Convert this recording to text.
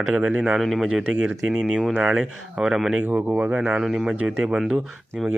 ನಾಟಕದಲ್ಲಿ ನಾನು ನಿಮ್ಮ ಜೊತೆಗೆ ಇರ್ತೀನಿ. ನೀವು ನಾಳೆ ಅವರ ಮನೆಗೆ ಹೋಗುವಾಗ ನಾನು ನಿಮ್ಮ ಜೊತೆ ಬಂದು ನಿಮಗೆ.